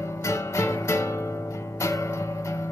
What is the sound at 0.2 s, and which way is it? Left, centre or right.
Music, left.